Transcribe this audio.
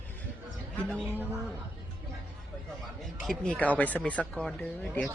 พี่น้อง คลิปนี้ก็เอาไปสมิสกอนเด้อเดี๋ยว